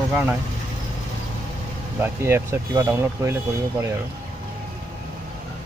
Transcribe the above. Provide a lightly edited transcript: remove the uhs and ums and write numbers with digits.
দৰকাৰ নাই। বাকী এপ চেপ কিবা ডাউনলোড কৰিলে কৰিব পাৰে আৰু।